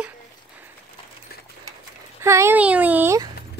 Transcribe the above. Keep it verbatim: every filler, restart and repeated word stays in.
Hi, Lily.